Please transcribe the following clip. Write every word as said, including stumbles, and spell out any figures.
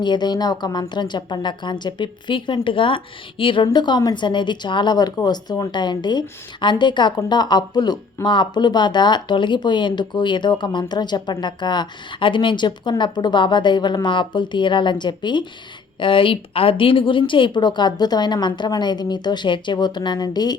ఏదైనా ఒక మంత్రం చెప్పండి అక్క అని చెప్పి ఫ్రీక్వెంట్గా ఈ రెండు కామెంట్స్ అనేది చాలా వరకు వస్తూ ఉంటాయండి. అంతేకాకుండా అప్పులు, మా అప్పుల బాధ తొలగిపోయేందుకు ఏదో ఒక మంత్రం చెప్పండి అక్క, అది మేము చెప్పుకున్నప్పుడు బాబా దయ వల్ల మా అప్పులు తీరాలని చెప్పి దీని గురించే ఇప్పుడు ఒక అద్భుతమైన మంత్రం అనేది మీతో షేర్ చేయబోతున్నానండి.